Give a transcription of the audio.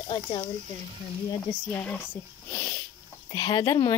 آ چاول پئے۔ ہاں جی، اج اسی آئے سی۔ تے حیدر۔